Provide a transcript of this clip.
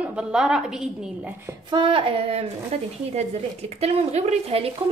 بلاره بإذن الله. ف غادي نحيد هاد زريعه الكتان، المهم غير وريتها لكم.